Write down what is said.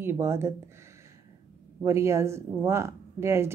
इबादत व।